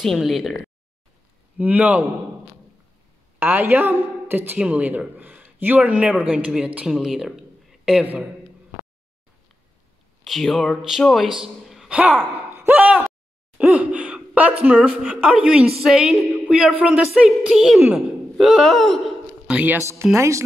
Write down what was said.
Team leader. No. I am the team leader. You are never going to be the team leader. Ever. Your choice. Ha! Ha! But Smurf, are you insane? We are from the same team. I asked nicely.